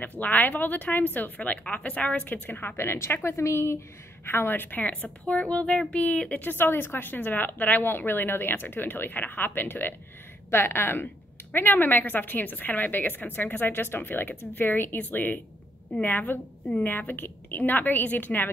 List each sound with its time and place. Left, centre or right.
0.2 s a woman's voice: left
4.3 s a woman's voice: left
6.5 s a woman's voice: left